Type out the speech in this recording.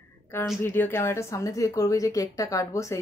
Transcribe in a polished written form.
কারণ ভিডিও ক্যামেরাটা সামনে থেকে করবে, যে কেকটা কাটবো সেই।